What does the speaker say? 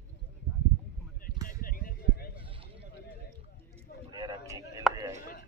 बढ़िया राखी खेल रहा है।